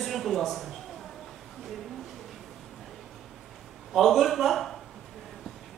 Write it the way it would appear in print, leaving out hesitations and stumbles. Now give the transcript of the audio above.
Kullansınlar. Algoritma.